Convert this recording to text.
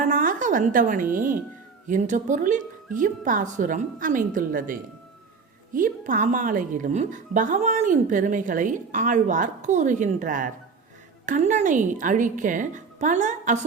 வந்தவனே என்ற பொருளில் இப்பாசுரம் அமைந்துள்ளது. இப்பாமாலையிலும் பகவானின் பெருமைகளை ஆழ்வார் கூறுகின்றார். கண்ணனை அழிக்க பல